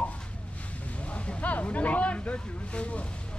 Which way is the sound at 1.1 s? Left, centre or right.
Left.